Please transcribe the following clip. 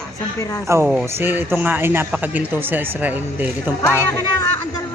Isang piraso. Oh, si ito nga ay napakaginto sa Israel din. Itong paho. Ay, akin na ang dalawa.